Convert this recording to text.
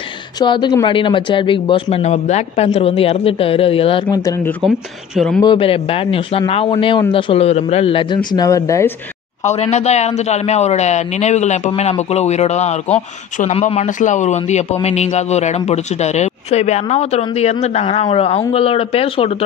So அதுக்கு முன்னாடி நம்ம சாட்விக் போஸ்மேன், நம்ம பிளாக் பேந்தர் வந்து இறந்துட்டார். அது எல்லாருக்குமே தெரிஞ்சிருக்கும். ஸோ ரொம்ப பெரிய பேட் நியூஸ் தான். நான் ஒன்றே ஒன்று தான் சொல்ல விரும்புகிறேன், legends never dies. அவர் என்ன தான் இறந்துட்டாலுமே அவரோட நினைவுகள் எப்போவுமே நமக்குள்ளே உயிரோட தான் இருக்கும். ஸோ நம்ம மனசில் அவர் வந்து எப்போவுமே நீங்காத ஒரு இடம் பிடிச்சிட்டாரு. ஸோ இப்போ யாருன்னா ஒருத்தர் வந்து இறந்துட்டாங்கன்னா அவங்களோட பேர் சொல்கிறது.